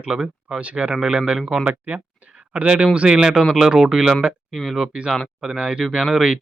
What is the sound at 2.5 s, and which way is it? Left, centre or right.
Speech, right.